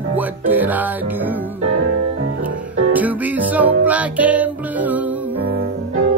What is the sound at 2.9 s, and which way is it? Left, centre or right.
Music, centre.